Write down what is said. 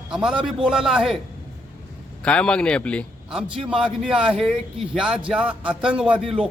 आम्हाला बी बोलायला आहे. काय मागणी आहे आपली? आमची मागणी आहे की ह्या ज्या आतंकवादी लोक.